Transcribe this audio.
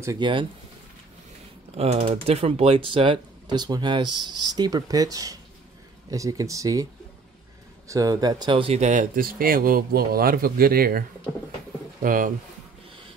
Again, different blade set. This one has steeper pitch, as you can see. So that tells you that this fan will blow a lot of good air.